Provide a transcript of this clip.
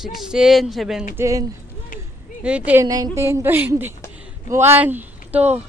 16, 17, 18, 19, 20, 1, 2.